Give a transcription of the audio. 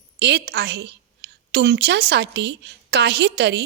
येत आहे. तुमच्यासाठी काहीतरी.